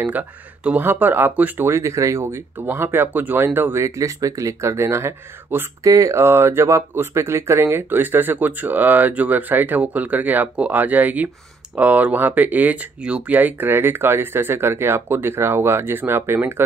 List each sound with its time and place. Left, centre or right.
0.0 s speech: right
1.7 s speech: right
2.6 s speech: right
3.7 s speech: right
5.9 s speech: right
6.1 s speech: right
13.0 s speech: centre
13.4 s speech: right